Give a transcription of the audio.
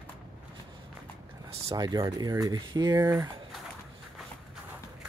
Got a side yard area here.